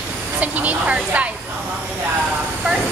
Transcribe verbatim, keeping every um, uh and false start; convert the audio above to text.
Centimeter size. First.